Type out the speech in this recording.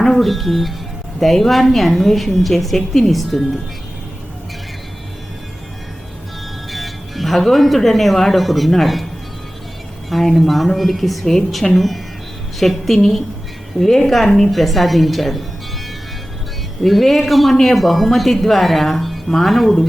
మానవుడికి దైవాన్ని అన్వేషించే శక్తినిస్తుంది. భగవంతుడనేవాడు ఒకడున్నాడు. ఆయన మానవుడికి స్వేచ్ఛను, శక్తిని, వివేకాన్ని ప్రసాదించాడు. వివేకం అనే బహుమతి ద్వారా మానవుడు.